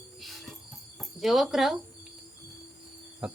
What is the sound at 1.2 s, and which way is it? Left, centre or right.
Speech, centre.